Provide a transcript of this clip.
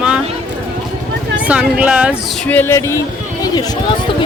Sunglass, jewellery, এই যে সমস্ত।